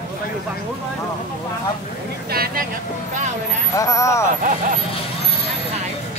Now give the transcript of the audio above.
ไปอยู่ฝั่งนู้นไป ครับ นี่จานนั่งอย่างคุณเก้าเลยนะ นั่งขาย